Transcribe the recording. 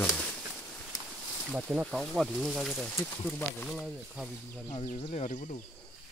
Bacche na kau ba ding ga jere. Sittur ba ding na je khabi di hari. Habi bele hari budu.